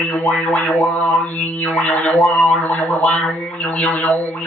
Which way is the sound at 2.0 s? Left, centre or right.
Centre.